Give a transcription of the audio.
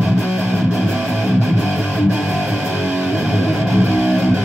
(no speech)